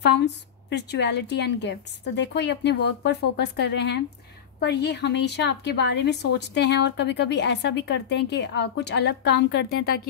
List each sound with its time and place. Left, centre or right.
0.0 s a woman's voice: left